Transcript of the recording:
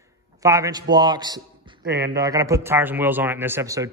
5-inch blocks, and I got to put the tires and wheels on it in this episode.